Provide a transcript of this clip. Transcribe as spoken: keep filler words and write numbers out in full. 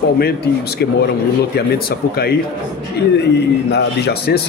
Principalmente os que moram no loteamento Sapucaí e, e na adjacência.